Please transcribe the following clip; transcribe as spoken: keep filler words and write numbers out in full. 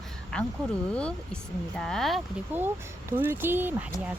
앙코르 있습니다. 그리고 돌기 마리아.